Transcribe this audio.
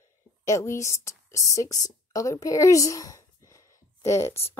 at least 6 other pairs that